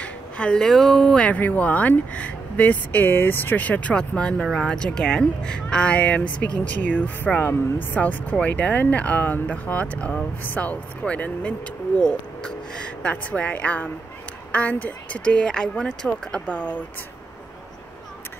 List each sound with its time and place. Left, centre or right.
0.0 s speech: centre
12.0 s a sound: centre
13.1 s speech: left